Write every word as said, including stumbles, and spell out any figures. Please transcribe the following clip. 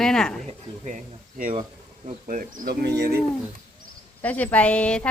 นี่น่ะ อยู่แพงนะ เฮ้บ่เปิดลมมีดิ แต่สิไป